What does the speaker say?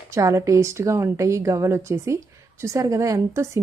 చాలా టేస్ట్గా ఉంటాయి గవ్వలు వచ్చేసి. చూసారు కదా, ఎంతో.